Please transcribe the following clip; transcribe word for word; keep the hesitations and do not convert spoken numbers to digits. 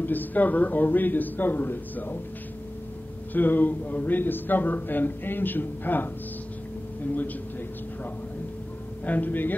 Discover or rediscover itself, to uh, rediscover an ancient past in which it takes pride, and to begin.